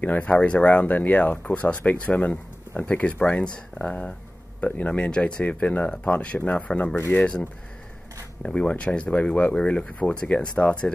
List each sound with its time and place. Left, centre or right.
0.0 s speech: left